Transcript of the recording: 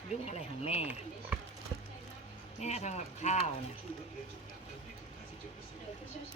ยุ่งอะไรของแม่ แม่ทำกับข้าวนะ